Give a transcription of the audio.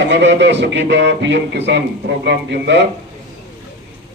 Annadata Sukhibhava PM Kisan programme కింద.